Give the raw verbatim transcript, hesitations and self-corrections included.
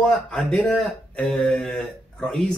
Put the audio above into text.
عندنا آه، رئيس.